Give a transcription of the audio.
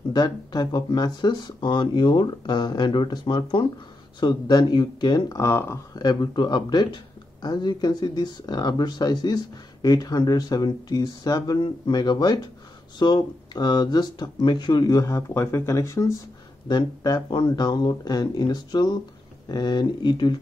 That type of message on your Android smartphone. So then you can able to update. As you can see, this update size is 877 megabyte. So just make sure you have Wi-Fi connections, then tap on download and install, and it will